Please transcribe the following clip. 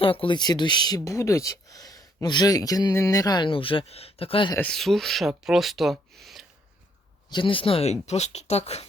Знаю, коли ці дощі будуть. Ну вже я нереально вже така суша просто. Я не знаю, просто так.